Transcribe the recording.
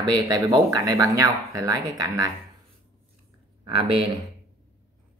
Tại vì bốn cạnh này bằng nhau thì lấy cái cạnh này AB này.